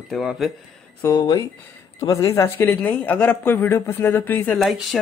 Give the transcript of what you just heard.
वहाँ पे। सो वही तो बस गाइस आज के लिए इतना ही। अगर आपको वीडियो पसंद है तो please like share.